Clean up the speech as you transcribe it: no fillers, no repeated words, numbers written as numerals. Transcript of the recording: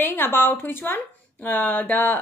About which one? The